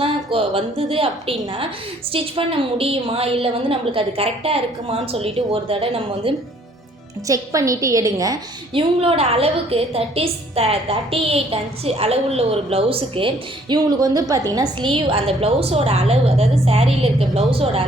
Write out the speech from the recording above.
வந்தது அப்படின்னா ஸ்டிச் பண்ண முடியுமா, இல்லை வந்து நம்மளுக்கு அது கரெக்டாக இருக்குமான்னு சொல்லிட்டு ஒரு தடவை நம்ம வந்து செக் பண்ணிவிட்டு எடுங்க. இவங்களோட அளவுக்கு 38 இன்ச்சு அளவுள்ள ஒரு ப்ளவுஸுக்கு இவங்களுக்கு வந்து பார்த்திங்கன்னா ஸ்லீவ் அந்த ப்ளவுஸோட அளவு, அதாவது சாரியில் இருக்க ப்ளவுஸோட.